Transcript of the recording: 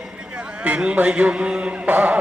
திண்மையும்.